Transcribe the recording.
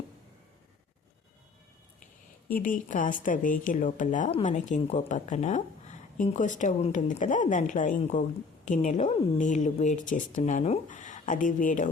ఇది కాస్త వేగే లోపల మనకి ఇంకో పక్కన ఇంకో స్టవ్ ఉంటుంది కదా, దాంట్లో ఇంకో గిన్నెలో నీళ్లు వేడి చేస్తున్నాను. అది వేడి.